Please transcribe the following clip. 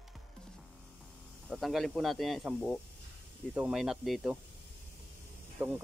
Tatanggalin po natin yung isang buo. Dito may nut dito. Itong